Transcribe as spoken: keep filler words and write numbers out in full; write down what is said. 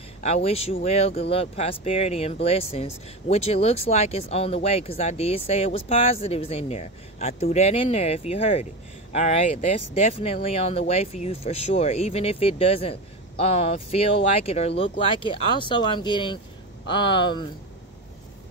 I wish you well, good luck, prosperity, and blessings, which it looks like it's on the way, because I did say it was positives in there. I threw that in there if you heard it. All right, that's definitely on the way for you for sure, even if it doesn't uh, feel like it or look like it. Also, I'm getting um,